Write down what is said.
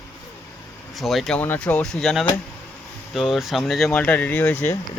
সবাই কেমন আছো অবশ্যই জানাবে। তো সামনে যে মালটা রেডি হয়েছে, এটা।